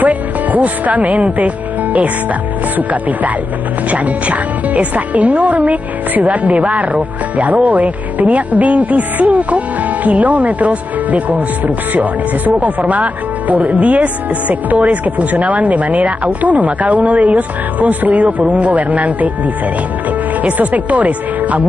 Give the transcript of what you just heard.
Fue justamente esta, su capital, Chan Chan. Esta enorme ciudad de barro, de adobe, tenía 25 kilómetros de construcciones. Estuvo conformada por 10 sectores que funcionaban de manera autónoma, cada uno de ellos construido por un gobernante diferente. Estos sectores, a